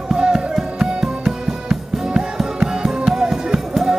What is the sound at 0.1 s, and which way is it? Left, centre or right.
Music, centre.